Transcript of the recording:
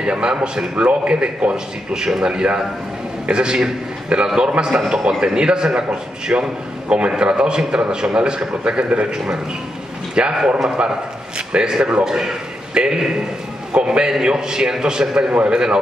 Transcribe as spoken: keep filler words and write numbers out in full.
Llamamos el bloque de constitucionalidad, es decir, de las normas tanto contenidas en la Constitución como en tratados internacionales que protegen derechos humanos. Ya forma parte de este bloque el convenio ciento sesenta y nueve de la